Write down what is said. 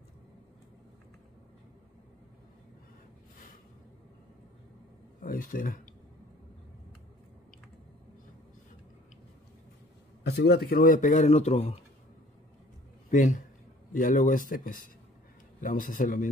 Ahí está. Asegúrate que no voy a pegar en otro pin. Y ya luego este, pues, le vamos a hacer lo mismo.